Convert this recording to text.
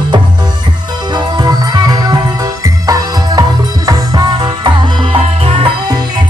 Duh aduh.